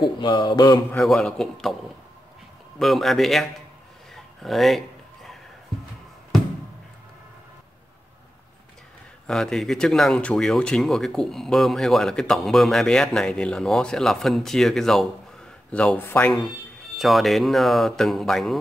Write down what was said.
Cụm bơm hay gọi là cụm tổng bơm ABS. Đấy. Thì cái chức năng chủ yếu chính của cái cụm bơm hay gọi là cái tổng bơm ABS này thì là nó sẽ là phân chia cái dầu phanh cho đến từng bánh.